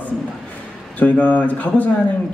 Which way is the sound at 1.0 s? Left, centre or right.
Left.